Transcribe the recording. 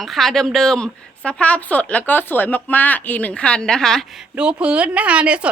ลังคาเดิมๆ สภาพสดแล้วก็สวยมากๆ อีกหนึ่งคันนะคะ ดูพื้นนะคะในส่วน